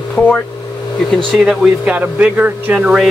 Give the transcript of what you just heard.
Port. You can see that we've got a bigger generator.